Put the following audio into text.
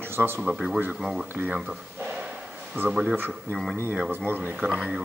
Часа сюда привозят новых клиентов, заболевших пневмонией, а возможно, и коронавирусом.